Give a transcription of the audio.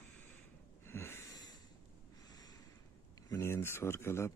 Buni endi svarkalab.